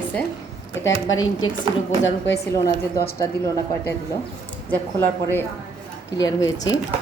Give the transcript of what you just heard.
এটা একবারে ইনটেক ছিল, বোঝার উপায় ছিল না যে 10টা দিল না কয়টা দিল। যা খোলার পরে ক্লিয়ার হয়েছে।